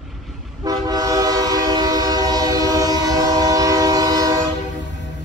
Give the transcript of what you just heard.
(no speech)